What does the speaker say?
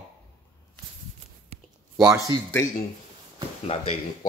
While she's dating, not dating,